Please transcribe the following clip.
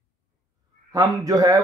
हम जो है।